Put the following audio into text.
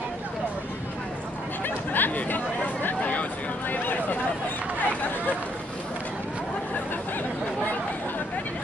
違う違う。